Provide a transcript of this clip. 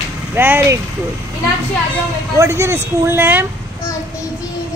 Very good. Meenakshi आ जाओ मेरे पास। What is your school name?